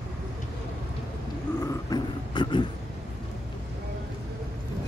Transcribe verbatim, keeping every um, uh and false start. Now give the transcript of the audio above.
(no speech)